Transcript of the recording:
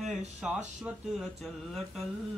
है शाश्वत अचल अटल।